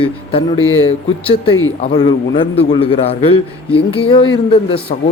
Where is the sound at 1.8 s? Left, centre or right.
Centre.